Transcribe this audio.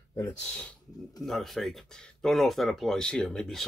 Then it's not a fake. Don't know if that applies here. Maybe